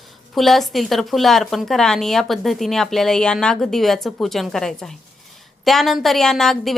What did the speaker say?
फुलं असतील तर फुलं अर्पण करा आणि या पद्धतीने आपल्याला या नागदिव्याचं पूजन करायचं आहे. त्यानंतर या नागदिव्या